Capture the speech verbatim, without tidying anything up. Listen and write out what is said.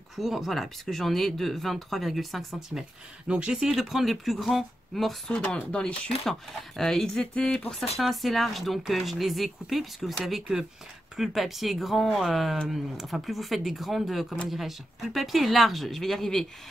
Court, voilà, puisque j'en ai de vingt-trois virgule cinq centimètres. Donc j'ai essayé de prendre les plus grands morceaux dans, dans les chutes. Euh, ils étaient pour certains assez larges, donc euh, je les ai coupés, puisque vous savez que plus le papier est grand, euh, enfin plus vous faites des grandes, comment dirais-je, plus le papier est large, je vais y arriver,